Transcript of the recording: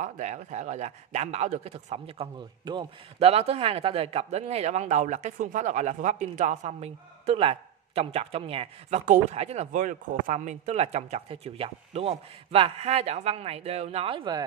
Để có thể gọi là đảm bảo được cái thực phẩm cho con người, đúng không? Đoạn văn thứ hai người ta đề cập đến ngay đoạn văn đầu là cái phương pháp gọi là phương pháp indoor farming, tức là trồng trọt trong nhà, và cụ thể chính là vertical farming, tức là trồng trọt theo chiều dọc, đúng không? Và hai đoạn văn này đều nói về.